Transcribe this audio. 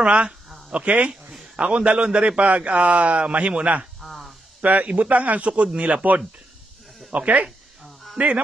Ha? Okay? Akong dalon dari pag mahimo na. Ibutang ang sukod nila pod. Okay? Di na.